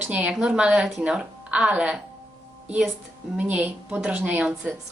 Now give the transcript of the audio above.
Jak normalny retinol, ale jest mniej podrażniający.